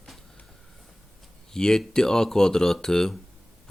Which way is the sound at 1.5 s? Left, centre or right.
Centre.